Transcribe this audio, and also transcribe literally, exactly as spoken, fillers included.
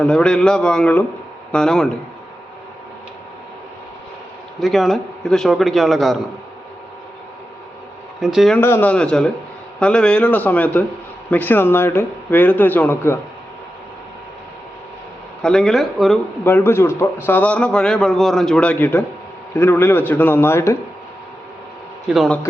ഇവിടെ എല്ലാ ഭാഗങ്ങളിലും നനവുണ്ട്. ഇതൊക്കെയാണ് ഇത് ഷോക്കടിക്കാനുള്ള കാരണം. ഞാൻ ചെയ്യേണ്ടത് എന്താണെന്ന് വെച്ചാൽ, നല്ല വെയിലുള്ള സമയത്ത് മിക്സി നന്നായിട്ട് വെയിലത്ത് വെച്ച് ഉണക്കുക. അല്ലെങ്കിൽ ഒരു ബൾബ് ചൂട്, സാധാരണ പഴയ ബൾബ് ഒരെണ്ണം ചൂടാക്കിയിട്ട് ഇതിന്റെ ഉള്ളിൽ വെച്ചിട്ട് നന്നായിട്ട് ഇത് ഉണക്കുക.